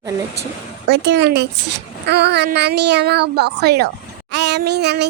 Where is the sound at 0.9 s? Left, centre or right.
Right.